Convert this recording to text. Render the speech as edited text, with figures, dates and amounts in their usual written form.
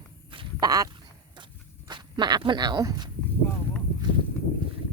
ตากหมากมันเอา